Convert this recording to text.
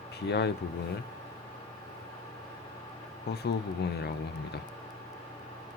Bi 부분을 허수 부분이라고 합니다.